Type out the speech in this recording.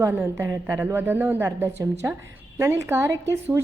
ಅಂತ ಹೇಳ್ತಾರಲ್ವ, ಅದನ್ನು ಒಂದು ಅರ್ಧ ಚಮಚ. ನಾನಿಲ್ಲಿ ಖಾರಕ್ಕೆ ಸೂಜಿ.